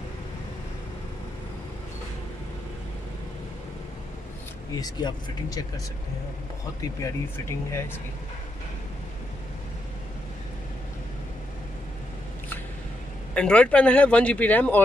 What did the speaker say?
ये इसकी आप फिटिंग चेक कर सकते हैं, बहुत ही प्यारी फिटिंग है इसकी। एंड्रॉयड पैनल है, 1 GB RAM और।